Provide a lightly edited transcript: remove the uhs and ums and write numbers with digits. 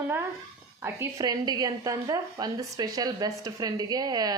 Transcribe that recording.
ಆಕಿ ಫ್ರೆಂಡಿಗೆ ಅಂತಂದು ಒಂದು ಸ್ಪೆಷಲ್ ಬೆಸ್ಟ್ ಫ್ರೆಂಡಿಗೆ.